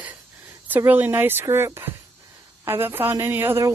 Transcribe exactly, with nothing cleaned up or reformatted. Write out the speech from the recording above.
It's a really nice group. I haven't found any other